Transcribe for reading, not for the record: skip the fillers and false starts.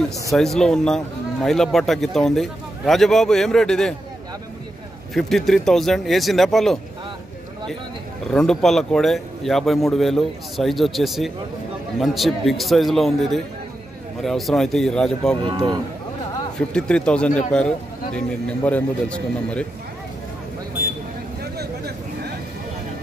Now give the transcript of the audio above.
సైజులో ఉన్న మైలబట్ట గిత్త ఉంది. రాజబాబు ఏం రేట్ ఇది? 53,000. వేసిందే పాలు? రెండు పాల కోడే 53,000. సైజు వచ్చేసి మంచి బిగ్ సైజులో ఉంది ఇది. మరి అవసరం అయితే ఈ రాజబాబుతో 53,000 చెప్పారు. దీని నెంబర్ ఏందో తెలుసుకుందాం మరి.